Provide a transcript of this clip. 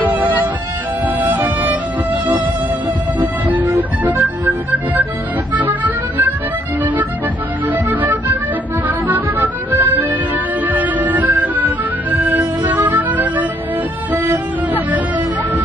(no speech)